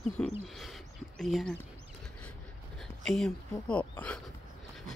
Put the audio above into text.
Ayan. Ayan po.